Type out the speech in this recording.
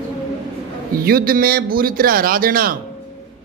युद्ध में बुरी तरह हरा देना।